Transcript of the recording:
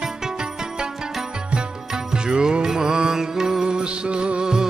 जो मांगो सो।